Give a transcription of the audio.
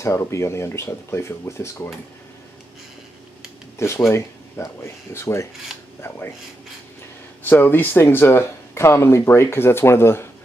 How it'll be on the underside of the playfield with this going this way, that way, this way, that way. So these things commonly break because that's one of the